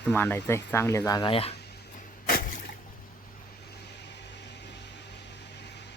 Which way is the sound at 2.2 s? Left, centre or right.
Left.